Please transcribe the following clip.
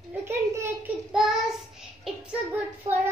We can take it bus. It's a good for